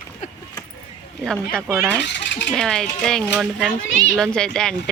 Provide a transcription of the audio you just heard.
ఇదంతా కూడా మేమైతే ఇంకోండి ఫ్రెండ్స్, ఇంట్లోంచి అయితే ఎంట్రీ.